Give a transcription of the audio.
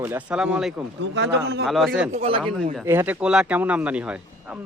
আসসালামু আলাইকুম, ভালো আছেন? এই হাটে কোলা কেমন আমদানি হয়?